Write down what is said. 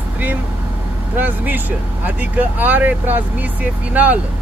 Stream Transmission, adică are transmisie finală.